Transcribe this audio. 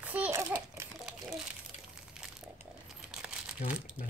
See, is it this? You want?